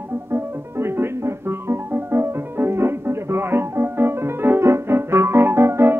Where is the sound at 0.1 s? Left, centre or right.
Right.